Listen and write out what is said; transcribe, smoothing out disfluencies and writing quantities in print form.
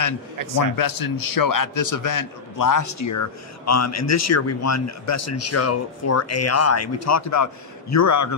Won Best in Show at this event last year. And this year we won Best in Show for AI. We talked about your algorithm.